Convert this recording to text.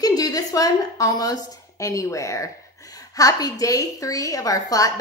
You can do this one almost anywhere. Happy day 3 of our flat